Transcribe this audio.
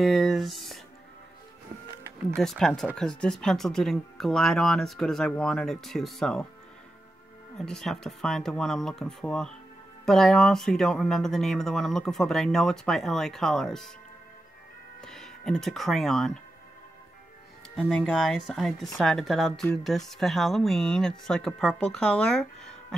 Is this pencil, because this pencil didn't glide on as good as I wanted it to, so I just have to find the one I'm looking for. But I honestly don't remember the name of the one I'm looking for, but I know it's by LA Colors. And it's a crayon. And then, guys, I decided that I'll do this for Halloween. It's like a purple color. I